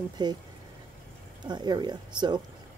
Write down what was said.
Pei area. So.